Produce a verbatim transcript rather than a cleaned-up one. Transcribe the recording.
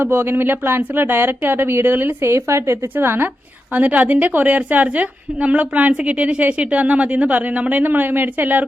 Bougainvillea പ്ലാന്റ്സുകൾ direct അവരുടെ വീടുകളിൽ സേഫായിട്ട് എത്തിച്ചതാണ്. എന്നിട്ട് അതിന്റെ കൊറിയർ ചാർജ് നമ്മൾ പ്ലാന്റ്സ് കിട്ടിയതിന് ശേഷം ഇട്ട് തന്നാൽ മതി എന്ന് പറഞ്ഞു. നമ്മുടെ കയ്യിൽ നിന്ന് മേടിച്ച എല്ലാവർക്കും.